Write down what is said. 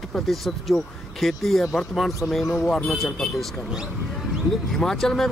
प्रतिशत जो खेती है वर्तमान समय में वो अरुणाचल प्रदेश कर रहा है। हिमाचल में।